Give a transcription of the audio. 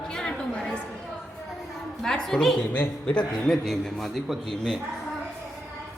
ક્યાં આટો મારે છે? બહાર સુધી. થોડુંક ધીમે બેટા, ધીમે ધીમે, માજી કો ધીમે.